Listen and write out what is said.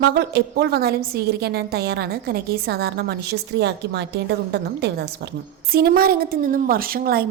മകൾ എപ്പോൾ വന്നാലും സ്വീകരിക്കാൻ ഞാൻ തയ്യാറാണ്. കനകയെ സാധാരണ മനുഷ്യ സ്ത്രീയാക്കി മാറ്റേണ്ടതുണ്ടെന്നും ദേവദാസ് പറഞ്ഞു. സിനിമാ രംഗത്ത് നിന്നും വർഷങ്ങളായി